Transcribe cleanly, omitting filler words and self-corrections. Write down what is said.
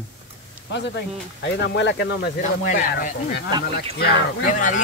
Hay una muela que no me sirve, pero con esta me la quiero.